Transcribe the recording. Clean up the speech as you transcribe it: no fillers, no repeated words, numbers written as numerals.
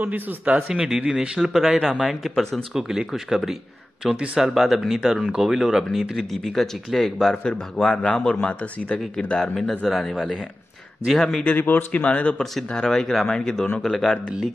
1987 में DD national पर आए रामायण के प्रशंसकों के लिए खुशखबरी। 34 साल बाद अभिनेता अरुण गोविल और अभिनेत्री दीपिका चिखलिया एक बार फिर भगवान राम और माता सीता के किरदार में नजर आने वाले हैं। जी हां, मीडिया रिपोर्ट्स की माने तो प्रसिद्ध धारावाहिक रामायण के दोनों कलाकार दिल्ली।